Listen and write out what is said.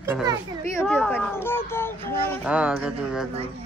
पियो पियो पानी। हाँ, दे दो, दे दो।